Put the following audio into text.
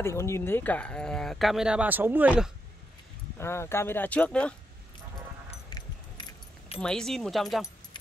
Thì còn nhìn thấy cả camera 360 cơ, camera trước nữa. Máy zin 100%.